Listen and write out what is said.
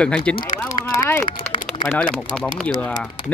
Tháng 9. Phải nói là một pha bóng vừa.